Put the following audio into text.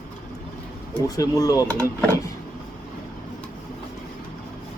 অবশ্যই মূল্যবান কোনো জিনিস।